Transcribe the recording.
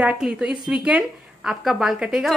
Exactly, तो इस weekend आपका बाल कटेगा।